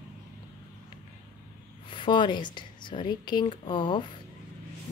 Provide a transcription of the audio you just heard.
Forest, sorry, king of.